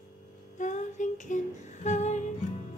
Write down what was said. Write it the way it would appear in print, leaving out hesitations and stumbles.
Loving can hurt.